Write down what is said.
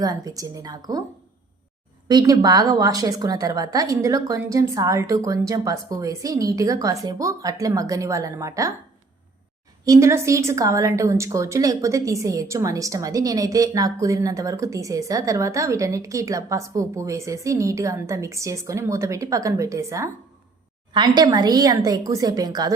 అనిపించింది నాకు. వీటిని బాగా వాష్ చేసుకున్న తర్వాత ఇందులో కొంచెం సాల్ట్, కొంచెం పసుపు వేసి నీట్గా కాసేపు అట్లే మగ్గనివ్వాలన్నమాట. ఇందులో సీడ్స్ కావాలంటే ఉంచుకోవచ్చు, లేకపోతే తీసేయచ్చు, మన ఇష్టం అది. నేనైతే నాకు కుదిరినంత వరకు తీసేసా. తర్వాత వీటన్నిటికీ ఇట్లా పసుపు ఉప్పు వేసేసి నీట్గా అంతా మిక్స్ చేసుకొని మూత పెట్టి పక్కన పెట్టేసా. అంటే మరీ అంత ఎక్కువసేపు ఏం కాదు.